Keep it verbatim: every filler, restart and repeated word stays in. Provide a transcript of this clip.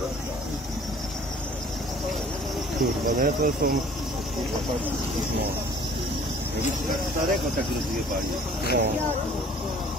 Kurwa, nie? To są... No. Starego tak rozjebali. No.